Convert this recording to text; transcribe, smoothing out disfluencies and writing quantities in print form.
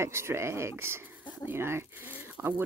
Extra eggs, you know, I would.